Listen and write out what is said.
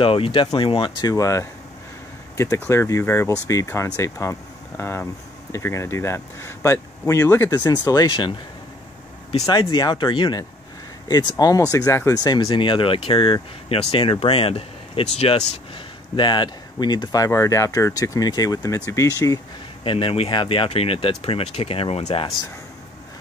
So you definitely want to get the Clearview variable speed condensate pump if you're going to do that. But when you look at this installation, besides the outdoor unit, it's almost exactly the same as any other like Carrier, you know, standard brand. It's just that we need the 5R adapter to communicate with the Mitsubishi, and then we have the outdoor unit that's pretty much kicking everyone's ass.